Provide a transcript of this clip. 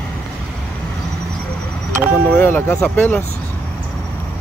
Ya cuando vea la casa Pelas.